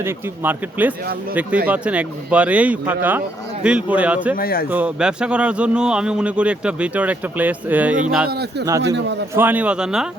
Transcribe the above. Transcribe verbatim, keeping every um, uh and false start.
একটি market place দেখতেই পাচ্ছেন, একবারেই ফাঁকা ফিল্ড পড়ে আছে। তো ব্যবসা করার জন্য আমি মনে করি একটা বেটার একটা প্লেস এই নাজির সোহানি বাজার না।